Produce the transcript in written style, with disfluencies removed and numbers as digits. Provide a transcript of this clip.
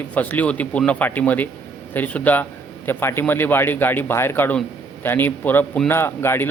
फसली होती पूर्ण फाटीमध्ये, तरीसुद्धा त्या फाटीमधली गाडी बाहेर काढून त्यांनी पुन्हा गाडीला.